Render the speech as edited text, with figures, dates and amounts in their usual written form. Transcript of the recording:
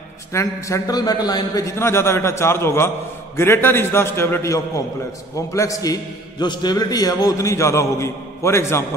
Central metal ion पे जितना ज्यादा बेटा चार्ज होगा, greater is the stability of complex. Complex की जो स्टेबिलिटी है वो उतनी ज्यादा होगी। For example.